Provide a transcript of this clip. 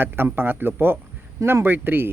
At ang pangatlo po, number 3.